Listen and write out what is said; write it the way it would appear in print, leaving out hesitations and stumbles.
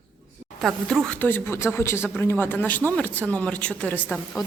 Так, вдруг хтось захоче забронювати наш номер, це номер 401.